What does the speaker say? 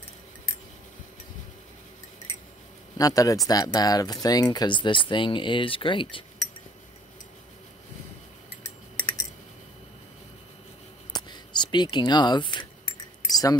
Not that it's that bad of a thing, because this thing is great. Speaking of, somebody